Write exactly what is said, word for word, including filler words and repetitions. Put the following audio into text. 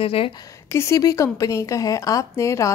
है, किसी भी कंपनी का है, आपने रात।